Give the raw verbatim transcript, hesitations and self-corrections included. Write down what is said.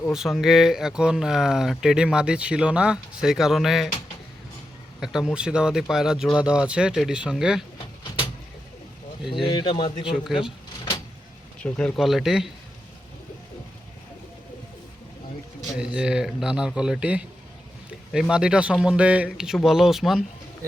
ওর সঙ্গে এখন টেডি মাদি ছিল না, সেই কারণে একটা মুর্শিদাবাদি পায়রা জোড়া দেওয়া আছে টেডির সঙ্গে। এই যে এটা মাদি করে চোখের চোখের কোয়ালিটি, এই যে ডানার কোয়ালিটি। এই মাদিটা সম্বন্ধে কিছু বলো ওসমান।